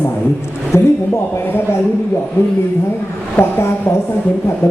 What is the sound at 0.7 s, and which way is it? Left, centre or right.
Speech, left.